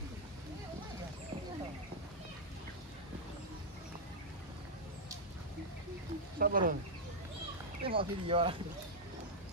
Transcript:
Sabar, Om. Tengok video lah.